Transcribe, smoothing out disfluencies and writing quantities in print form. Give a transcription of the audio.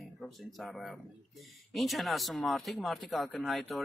Զինծառայողներ։ Ինչ են ասում մարդիկ, մարդիկ ակնհայտորեն։